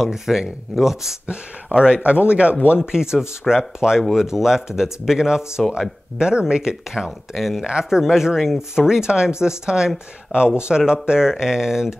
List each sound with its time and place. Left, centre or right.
0.0 s speech: centre
1.2 s speech: right
2.8 s speech: centre
7.0 s speech: centre
7.6 s speech: right